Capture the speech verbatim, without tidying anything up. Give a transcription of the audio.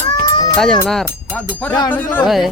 आता जेवणार. होय.